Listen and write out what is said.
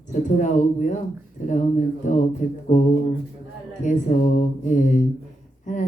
저 돌아오고요. 돌아오면 또 뵙고 계속 예.